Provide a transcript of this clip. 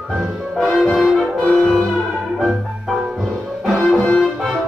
(no speech)